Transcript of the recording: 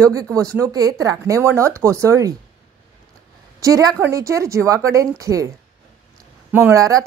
औद्योगीक वसणुकेंत राखणे वणत कोसळ्ळी. चिऱ्या खणीचेर जिवा कडेन खेळ. मंगळारा.